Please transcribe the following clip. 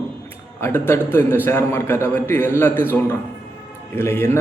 அடுத்தடுத்து இந்த ஷேர் மார்க்கெட்டை பற்றி எல்லாத்தையும் சொல்கிறேன். இதில் என்ன